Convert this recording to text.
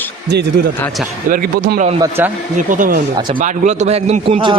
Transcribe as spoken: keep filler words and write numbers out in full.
জি জি, দুই দাঁত। আচ্ছা, এবার কি প্রথম রাউন্ড বাচ্চা? জি, প্রথম রাউন্ড। আচ্ছা, বাটগুলো তো ভাই একদম কুঞ্চি।